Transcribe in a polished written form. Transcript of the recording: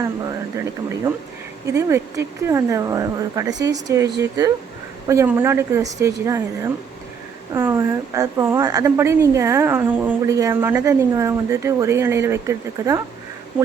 நம்ம வந்து நினைக்க முடியும். இது வெற்றிக்கு அந்த ஒரு கடைசி ஸ்டேஜுக்கு கொஞ்சம் முன்னாடி இருக்கிற ஸ்டேஜ் தான் இது. அப்போ அதன்படி நீங்கள் உங்களுடைய மனதை நீங்கள் வந்துட்டு ஒரே நிலையில் வைக்கிறதுக்கு தான்.